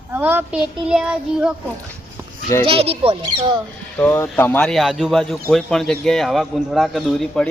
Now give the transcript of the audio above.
હવે પેટી લેવા જીવો કોક. જયદીપ. જયદીપ બોલે. તો તમારી આજુબાજુ કોઈ પણ જગ્યાએ આવા ગૂંથળા કે દોરી પડી?